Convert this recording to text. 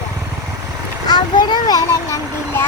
അവിടെ വെള്ളം കണ്ടില്ല.